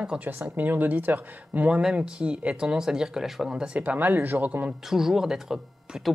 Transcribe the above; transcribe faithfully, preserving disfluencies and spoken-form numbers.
Quand tu as cinq millions d'auditeurs. Moi-même qui ai tendance à dire que l'ashwagandha c'est pas mal, je recommande toujours d'être plutôt